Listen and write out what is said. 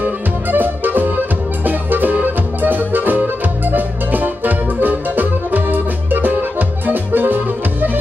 (no speech)